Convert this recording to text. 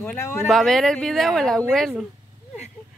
Va a ver el video el abuelo.